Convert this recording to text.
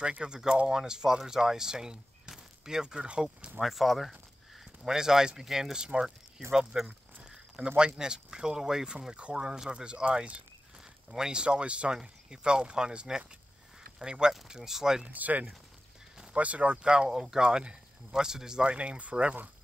Drake of the gall on his father's eyes, saying, "Be of good hope, my father." And when his eyes began to smart, he rubbed them, and the whiteness peeled away from the corners of his eyes. And when he saw his son, he fell upon his neck, and he wept and said, "Blessed art thou, O God, and blessed is thy name forever.